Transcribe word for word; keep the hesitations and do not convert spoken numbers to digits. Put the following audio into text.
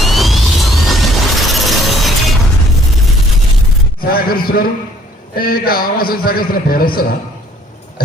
సహకరిస్తున్నారు. ఏ ఆవాసం సహకరిస్తున్న పేరు వస్తుందా?